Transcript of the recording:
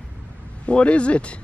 What is it?